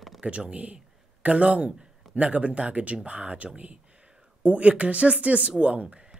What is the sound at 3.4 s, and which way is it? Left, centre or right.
Speech, right.